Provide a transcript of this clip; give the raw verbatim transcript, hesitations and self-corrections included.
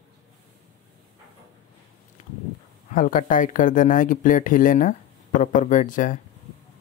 हल्का टाइट कर देना है कि प्लेट हिले ना, प्रॉपर बैठ जाए।